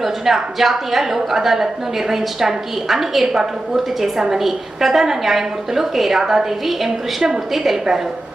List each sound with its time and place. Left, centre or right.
0.0 s a woman's voice: centre